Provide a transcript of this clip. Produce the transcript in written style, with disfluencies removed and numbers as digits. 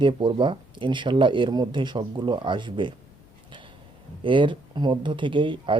দিয়ে পড়বা, ইনশাল্লাহ এর মধ্যে সবগুলো আসবে, এর মধ্য থেকেই।